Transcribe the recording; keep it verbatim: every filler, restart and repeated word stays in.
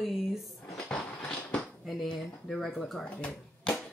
Please. And then the regular card deck.